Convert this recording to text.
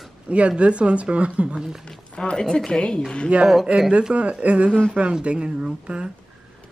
Yeah, this one's from a manga. Oh, it's a game. Yeah, oh, okay. And this one's from Danganronpa.